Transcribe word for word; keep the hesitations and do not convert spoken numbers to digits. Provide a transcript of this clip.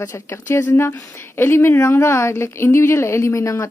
Chat kyak chesna element rang ra like individual element.